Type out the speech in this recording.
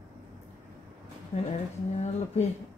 Dengan ereksinya lebih.